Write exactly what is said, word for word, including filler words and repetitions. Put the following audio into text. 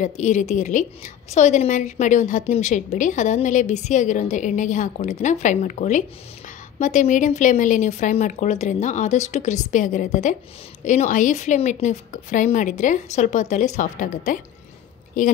ಈ ರೀತಿ ಇರಲಿ. ಸೊ ಇದನ್ನು ಮ್ಯಾರಿನೇಟ್ ಮಾಡಿ ಒಂದು ಹತ್ತು ನಿಮಿಷ ಇಟ್ಬಿಡಿ. ಅದಾದಮೇಲೆ ಬಿಸಿಯಾಗಿರುವಂಥ ಎಣ್ಣೆಗೆ ಹಾಕ್ಕೊಂಡು ಇದನ್ನು ಫ್ರೈ ಮಾಡ್ಕೊಳ್ಳಿ. ಮತ್ತು ಮೀಡಿಯಮ್ ಫ್ಲೇಮಲ್ಲಿ ನೀವು ಫ್ರೈ ಮಾಡ್ಕೊಳ್ಳೋದ್ರಿಂದ ಆದಷ್ಟು ಕ್ರಿಸ್ಪಿಯಾಗಿರುತ್ತದೆ. ಏನು ಹೈ ಫ್ಲೇಮ್ ಇಟ್ಟು ನೀವು ಫ್ರೈ ಮಾಡಿದರೆ ಸ್ವಲ್ಪ ಹೊತ್ತಲ್ಲಿ ಸಾಫ್ಟ್ ಆಗುತ್ತೆ. ಈಗ.